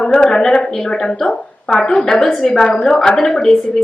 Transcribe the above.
Runner-up నిలవడంతో పాటు doubles విభాగంలో అదనపు డీసీపీ.